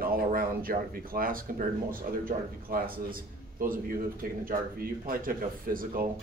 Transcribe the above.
All-around geography class compared to most other geography classes. Those of you who have taken the geography, you probably took a physical.